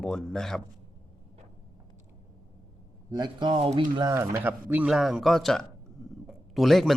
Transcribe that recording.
บนนะครับ และก็วิ่งล่างนะครับ วิ่งล่างก็จะ ตัวเลขมัน